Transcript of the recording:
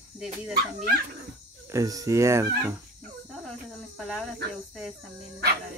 De vida también. Es cierto. Solo esas son mis palabras y a ustedes también les agradezco.